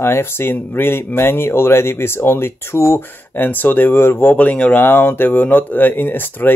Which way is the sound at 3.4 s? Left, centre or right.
Left.